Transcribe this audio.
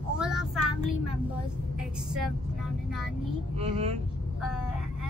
All our family members except Nani Nani.